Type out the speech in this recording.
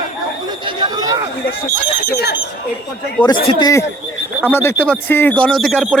পরিস্থিতি আমরা দেখতে পাচ্ছি গণ অধিকার।